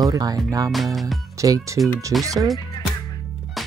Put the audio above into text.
Loaded my Nama J2 juicer.